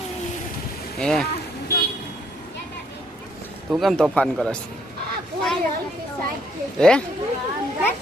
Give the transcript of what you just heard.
હે, તું કેમ તોફાન કરસ? હે?